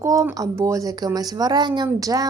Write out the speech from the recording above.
Або з якимось варенням, джемом.